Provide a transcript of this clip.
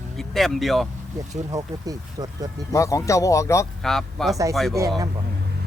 อีกแต้มเดียว 706หรือพี่จดจดดี ว่าของเจ้าบ่ออกดอก ครับว่า ว่าใส่สี ค่อยบอก แดงนั่นบ่